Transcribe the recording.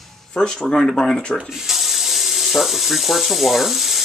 First, we're going to brine the turkey. Start with 3 quarts of water.